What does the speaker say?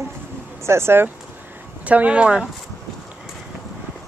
Is that so? Tell me more.